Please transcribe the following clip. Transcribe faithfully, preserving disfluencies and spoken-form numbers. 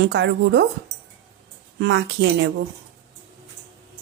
লঙ্কার গুঁড়ো মাখিয়ে নেব।